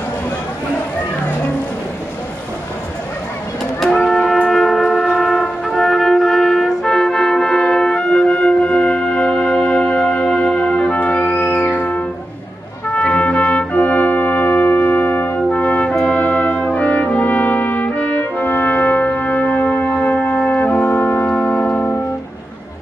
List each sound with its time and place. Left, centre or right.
4.1 s music: centre
5.8 s trumpet: centre; by 15.3 s left
15.3 s music: left
16.0 s brass instrument: centre; by 21.3 s left
21.3 s music: centre